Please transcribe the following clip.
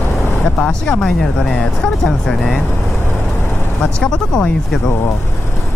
やっぱ足が前にあるとね、疲れちゃうんですよね。まあ近場とかはいいんですけど。